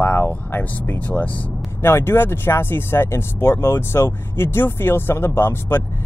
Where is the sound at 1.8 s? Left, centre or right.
Left.